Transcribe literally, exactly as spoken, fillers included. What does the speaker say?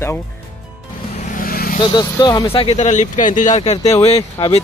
हूँ। तो दोस्तों हमेशा की तरह लिफ्ट का इंतजार करते हुए अभी।